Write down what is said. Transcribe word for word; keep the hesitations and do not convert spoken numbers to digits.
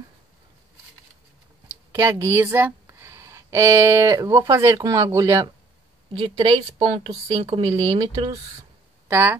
Que é a guisa. É, vou fazer com uma agulha de três ponto cinco milímetros, tá?